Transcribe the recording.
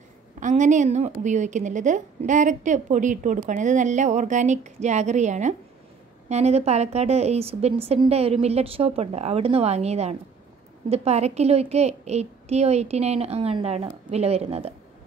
അങ്ങനെയൊന്നും ഉപയോഗിക്കുന്നില്ല. ഇത് ഡയറക്റ്റ് പൊടി ഇട്ട് കൊടുക്കുകയാണ്. ഇത് നല്ല ഓർഗാനിക് ജാഗറിയാണ്. ഞാനിത് പാലക്കാട് ഈ സുബിൻസിന്റെ ഒരു മില്ലറ്റ് ഷോപ്പുണ്ട്, അവിടുന്ന് വാങ്ങിയതാണ്. ഇതിപ്പോൾ അര കിലോയ്ക്ക് 80 89 അങ്ങാണ്ടാണ് വില വരുന്നത്.